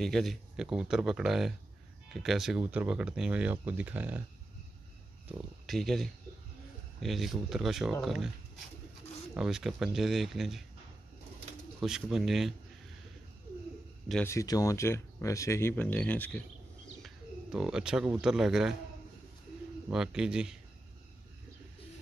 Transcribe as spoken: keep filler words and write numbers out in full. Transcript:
ठीक है जी, कि कबूतर पकड़ा है, कि कैसे कबूतर पकड़ते हैं, वही आपको दिखाया है। तो ठीक है जी, ये जी कबूतर का शौक कर लें। अब इसके पंजे देख लें जी, खुश्क पंजे हैं, जैसी चोंच है वैसे ही पंजे हैं इसके। तो अच्छा कबूतर लग रहा है। बाकी जी।